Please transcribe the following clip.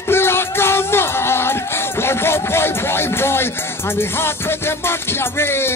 Black and mad, boy, boy, boy, boy, boy, and the heart where them a carry.